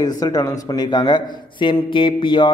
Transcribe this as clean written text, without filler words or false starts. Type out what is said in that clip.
Result announce பண்ணியிருக்காங்க. Same KPR.